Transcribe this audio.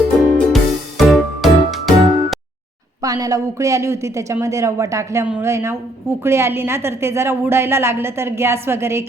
पाण्याला उकळी आली होती, त्याच्यामध्ये रवा टाकल्यामुळे ना उकळी आली ना तर ते जरा उडायला लागलं, तर गॅस वगैरे.